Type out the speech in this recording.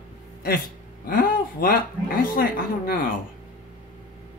If, oh, well, actually, I don't know.